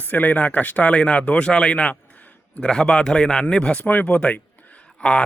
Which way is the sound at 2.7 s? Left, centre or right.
Centre.